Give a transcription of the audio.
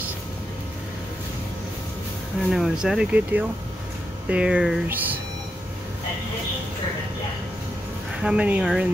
I don't know, is that a good deal? There's, how many are in